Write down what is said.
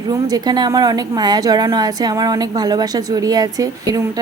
Room যেখানে আমার অনেক মায়া জড়ানো আছে, আমার অনেক ভালোবাসা জড়িয়ে আছে। এই রুমটা।